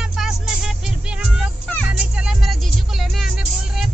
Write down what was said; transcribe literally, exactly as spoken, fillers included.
पास में है, फिर भी हम लोग पता नहीं चला। मेरा जीजू को लेने आने बोल रहे हैं।